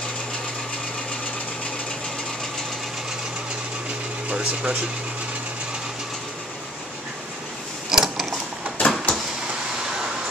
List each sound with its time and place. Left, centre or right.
4.3 s speech: centre
7.9 s mechanisms: centre
8.7 s a sound: left